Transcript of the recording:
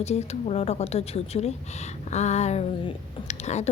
দেখতো পোলাওটা কত ঝুরঝুরে। আর এত।